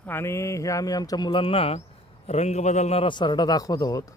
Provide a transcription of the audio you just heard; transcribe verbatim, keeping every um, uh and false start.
आणि हे आम्ही आमच्या मुलांना रंग बदलणारा सरडा दाखवत आहोत.